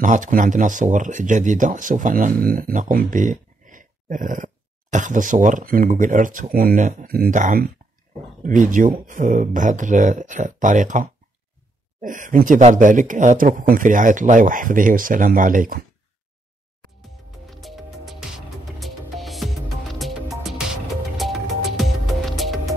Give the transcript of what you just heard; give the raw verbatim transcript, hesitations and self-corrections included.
نهار تكون عندنا صور جديدة سوف نقوم بأخذ الصور من Google Earth وندعم فيديو بهذه الطريقة. في انتظار ذلك أترككم في رعاية الله وحفظه، والسلام عليكم.